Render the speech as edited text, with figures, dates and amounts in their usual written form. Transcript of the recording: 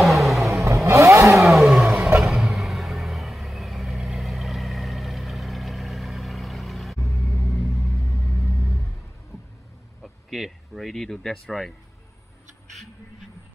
Okay, ready to test drive.